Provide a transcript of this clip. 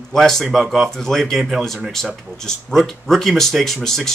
Last thing about Goff, the delay of game penalties are unacceptable. Just rookie mistakes from a 6